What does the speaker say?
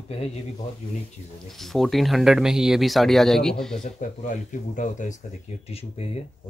पे है, ये भी बहुत यूनिक चीज़ है, देखिए। 1400 में ही ये भी साड़ी आ जाएगी। बहुत गजब का है, पूरा अल्फी बूटा होता है इसका, देखिए टिश्यू पे ये।